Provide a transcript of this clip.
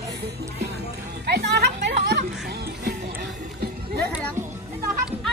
ไปต่อครับไปต่อครับ ไปต่อครับ